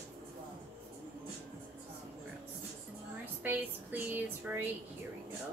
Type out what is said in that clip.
See where else. Any more space, please? Right here we go.